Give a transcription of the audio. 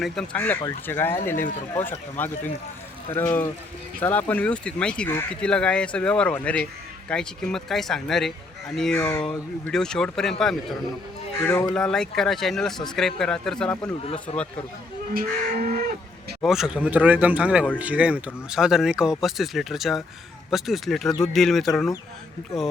एकदम चांगल्या क्वालिटीच्या गाय आलेले आहे मित्रांनो, पाहू शकता मागे तुम्ही. तर चला आपण व्यवस्थित माहिती घेऊ, कितीला गायचा व्यवहार होणार आहे, गायची किंमत काय सांगणार आहे आणि व्हिडिओ शेवटपर्यंत पहा मित्रांनो. व्हिडिओला लाईक करा, चॅनलला सबस्क्राईब करा. तर चला आपण व्हिडिओला सुरुवात करू. पाहू शकतो मित्रांनो, एकदम चांगल्या क्वालिटीची गाय मित्रांनो. साधारण एक 35 लिटर दूध देईल मित्रांनो.